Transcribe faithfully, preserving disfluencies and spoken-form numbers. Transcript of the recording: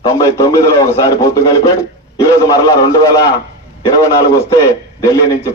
తొంభై తొమ్మిదిలో ఒకసారి పొత్తు కలిపాడు. ఈ రోజు మరలా రెండు వేల ఇరవై నాలుగు వస్తే ఢిల్లీ నుంచి.